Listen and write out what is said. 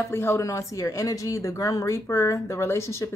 Definitely holding on to your energy. The Grim Reaper, the relationship